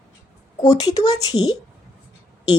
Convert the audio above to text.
কথিত আছে, এই।